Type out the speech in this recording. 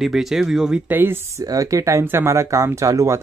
बेचे। VOV 23 के time से हमारा काम चालू हुआ था।